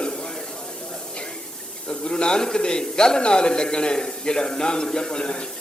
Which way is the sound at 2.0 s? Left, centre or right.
Left.